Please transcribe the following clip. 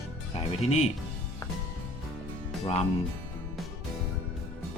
ใส่ไว้ที่นี่ rum.